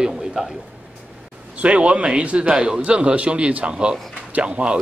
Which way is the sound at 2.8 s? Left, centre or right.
Right.